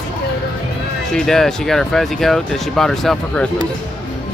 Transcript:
She does. She got her fuzzy coat that she bought herself for Christmas.